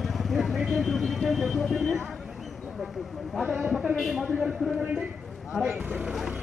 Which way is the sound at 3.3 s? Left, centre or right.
Centre.